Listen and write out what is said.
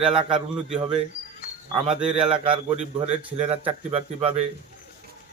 এলাকার উন্নতি হবে, আমাদের এলাকার গরিব ঘরের ছেলেরা চাকরি বাকরি পাবে।